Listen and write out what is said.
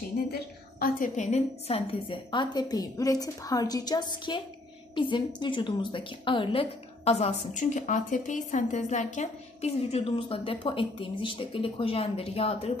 Nedir? ATP'nin sentezi. ATP'yi üretip harcayacağız ki bizim vücudumuzdaki ağırlık azalsın. Çünkü ATP'yi sentezlerken biz vücudumuzda depo ettiğimiz işte glikojendir, yağdır.